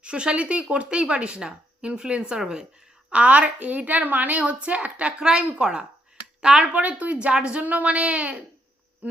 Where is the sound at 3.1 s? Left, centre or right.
Right.